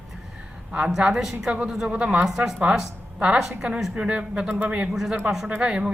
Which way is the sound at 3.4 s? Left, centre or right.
Centre.